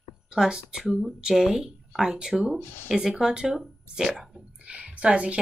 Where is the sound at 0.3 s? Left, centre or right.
Centre.